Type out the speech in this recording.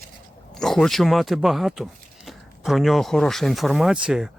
Хочу мати багато. Про нього хороша інформація.